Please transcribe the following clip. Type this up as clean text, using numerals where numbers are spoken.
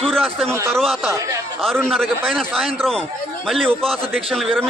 సూర్యాస్తమయం తర్వాత 6:30కి పైన సాయంత్రం మళ్ళీ ఉపవాస దీక్షలను.